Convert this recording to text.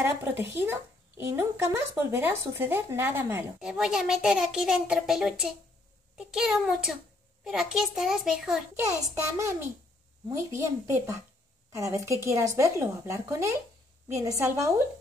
Estará protegido y nunca más volverá a suceder nada malo. Te voy a meter aquí dentro, peluche. Te quiero mucho, pero aquí estarás mejor. Ya está, mami. Muy bien, Peppa. Cada vez que quieras verlo o hablar con él, vienes al baúl.